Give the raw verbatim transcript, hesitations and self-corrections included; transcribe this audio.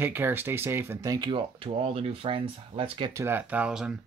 Take care, stay safe, and thank you to all the new friends. Let's get to that thousand.